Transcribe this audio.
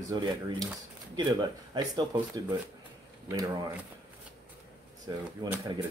Zodiac readings. Get it, like I still post it, but later on. So if you want to kind of get a